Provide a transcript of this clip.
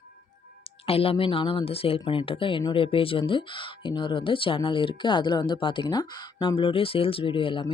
எல்லாமே நானும் வந்து சேல் பண்ணிகிட்ருக்கேன். என்னுடைய பேஜ் வந்து இன்னொரு வந்து சேனல் இருக்குது. அதில் வந்து பார்த்திங்கன்னா நம்மளுடைய சேல்ஸ் வீடியோ எல்லாமே.